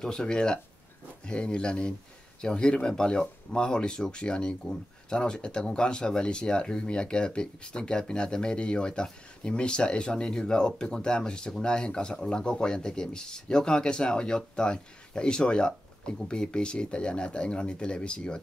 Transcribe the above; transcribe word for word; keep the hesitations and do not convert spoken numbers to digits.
Tuossa vielä Heinillä, niin se on hirveän paljon mahdollisuuksia, niin kuin sanoisin, että kun kansainvälisiä ryhmiä käypi, sitten käypi näitä medioita, niin missä ei se ole niin hyvä oppi kuin tämmöisessä, kun näihin kanssa ollaan koko ajan tekemisissä. Joka kesä on jotain ja isoja niin kuin B B C:tä ja näitä Englannin televisioita.